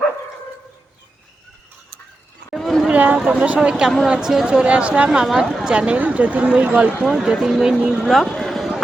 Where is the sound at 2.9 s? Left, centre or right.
Centre.